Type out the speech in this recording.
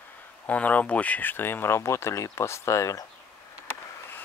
Он рабочий, что им работали и поставили.